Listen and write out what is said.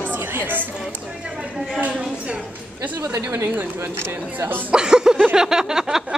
Yes. This is what they do in England to entertain themselves.